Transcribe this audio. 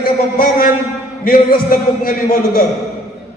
Kapampangan, miraras la pu king aliwa lugar.